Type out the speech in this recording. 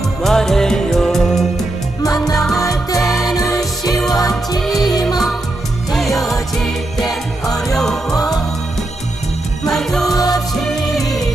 말해요. 만날 때는 쉬웠지만 헤어질 땐 어려워. 말도 없이.